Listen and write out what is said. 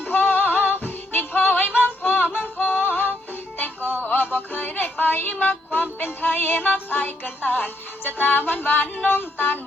พ่อ ดินพ่อไว้เมืองพ่อเมืองพ่อ แต่ก็บ่เคยได้ไปมักความเป็นไทยมักอายเกินต้านจะตาหวานหวานๆน้องตาน